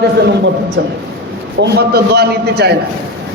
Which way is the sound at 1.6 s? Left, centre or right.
Right.